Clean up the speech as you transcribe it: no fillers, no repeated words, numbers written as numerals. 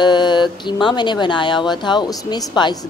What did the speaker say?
कीमा मैंने बनाया हुआ था उसमें स्पाइस।